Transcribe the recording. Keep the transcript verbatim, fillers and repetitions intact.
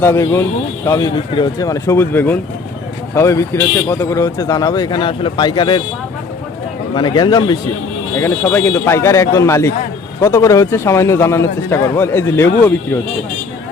সাদা বেগুন সবই বিক্রি হচ্ছে, মানে সবুজ বেগুন সবই বিক্রি হচ্ছে। কত করে হচ্ছে জানাবো। এখানে আসলে পাইকারের মানে গ্যাঞ্জাম বেশি, এখানে সবাই কিন্তু পাইকার, একজন মালিক। কত করে হচ্ছে সামান্য জানানোর চেষ্টা করবো। এই যে লেবুও বিক্রি হচ্ছে।